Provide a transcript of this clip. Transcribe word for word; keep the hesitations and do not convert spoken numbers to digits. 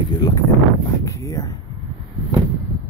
If you look in the back here.